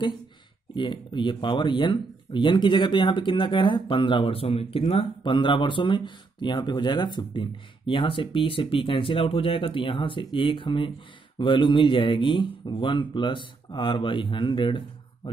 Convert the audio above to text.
ये power n, n की जगह पे यहाँ पे कितना कह रहा है 15 वर्षों में, कितना 15 वर्षों में, तो यहाँ पे हो जाएगा 15। यहाँ से p से p cancel out हो जाएगा, तो यहाँ से एक हमें वैल्यू मिल जाएगी 1 plus r by 100 और।